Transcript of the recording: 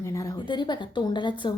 घेणार आहोत. तरी बघा तोंडाला चव.